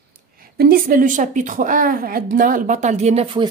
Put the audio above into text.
بالنسبة le chapitre 1، عندنا البطل ديالنا في.